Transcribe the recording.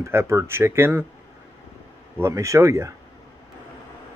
Pepper chicken? Let me show you.